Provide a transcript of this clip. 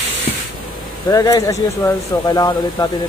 So yeah guys, as usual, so kailangan ulit natin.